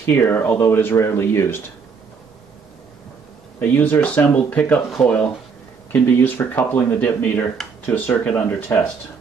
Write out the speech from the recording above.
Here, although it is rarely used. A user-assembled pickup coil can be used for coupling the dipmeter to a circuit under test.